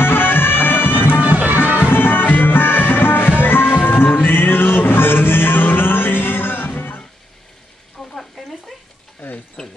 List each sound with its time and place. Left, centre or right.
0.0 s music: left
1.2 s music: right
2.0 s music: left
8.1 s a sound: centre